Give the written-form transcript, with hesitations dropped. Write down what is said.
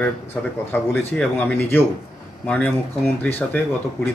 সাথে কথা বলেছি এবং আমি নিজেও মাননীয় মুখ্যমন্ত্রীর সাথে গত 20